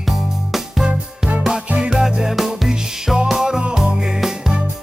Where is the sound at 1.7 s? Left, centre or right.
Centre.